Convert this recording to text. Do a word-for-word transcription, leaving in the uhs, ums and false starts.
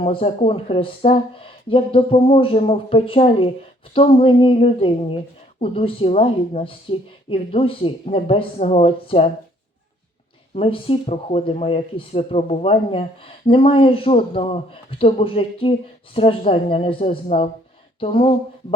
Закон Христа, як допоможемо в печалі втомленій людині у дусі лагідності і в дусі Небесного Отця. Ми всі проходимо якісь випробування, немає жодного, хто б у житті страждання не зазнав. Тому